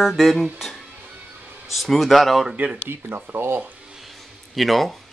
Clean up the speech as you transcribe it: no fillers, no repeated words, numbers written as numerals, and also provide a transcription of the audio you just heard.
Didn't smooth that out or get it deep enough at all, you know?